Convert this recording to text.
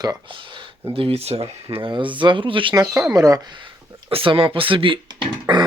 Дивіться, загрузочна камера сама по собі.